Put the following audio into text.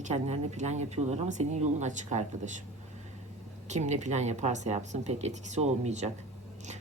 Kendilerine plan yapıyorlar ama senin yolun açık arkadaşım. Kim ne plan yaparsa yapsın pek etkisi olmayacak.